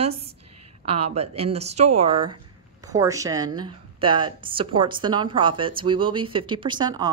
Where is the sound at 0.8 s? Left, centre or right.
Right.